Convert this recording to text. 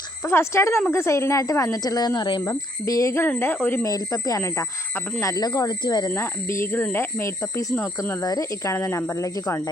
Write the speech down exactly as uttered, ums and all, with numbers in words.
അപ്പോൾ ഫസ്റ്റായിട്ട് നമുക്ക് സെയിലിനായിട്ട് വന്നിട്ടുള്ളതെന്ന് പറയുമ്പം ബീഗിളിന്റെ ഒരു മെയിൽ പപ്പിയാണ് കേട്ടോ. അപ്പം നല്ല ക്വാളിറ്റി വരുന്ന ബീഗിളിന്റെ മെയിൽ പപ്പീസ് നോക്കുന്നുള്ളവർ ഈ കാണുന്ന നമ്പറിലേക്ക് കോൺടാക്ട്.